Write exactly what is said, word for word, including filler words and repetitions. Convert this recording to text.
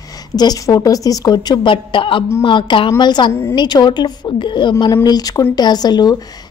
Just photos తీసుకోవచ్చు. But మా camels అన్ని చోట్ల మనం నిల్చుకుంటే అసలు.